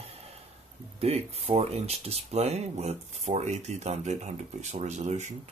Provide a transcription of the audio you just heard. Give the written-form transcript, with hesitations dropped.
Big 4-inch display with 480 x 800 pixel resolution.